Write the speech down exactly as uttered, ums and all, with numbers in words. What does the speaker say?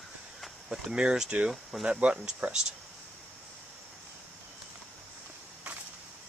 What the mirrors do when that button's pressed.